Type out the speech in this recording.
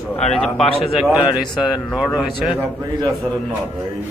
আর এই যে পাশে যে একটা রেসার নর রয়েছে, আপনার রেসারের নর।